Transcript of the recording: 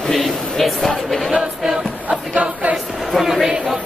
It started with an oil spill off the Gulf Coast from a rig.